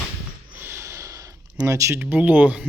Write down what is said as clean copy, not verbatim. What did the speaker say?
Значить, було.